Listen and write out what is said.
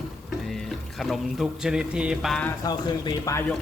นี่ขนมทุกชนิดที่ป้าเข้าเครื่องตีป้ายก